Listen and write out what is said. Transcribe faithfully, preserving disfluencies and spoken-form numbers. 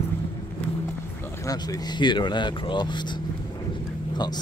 But I can actually hear an aircraft. Can't